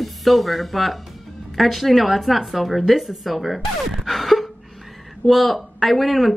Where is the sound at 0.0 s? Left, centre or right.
Centre.